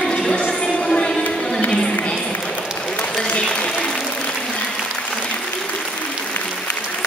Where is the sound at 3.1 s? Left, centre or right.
Centre.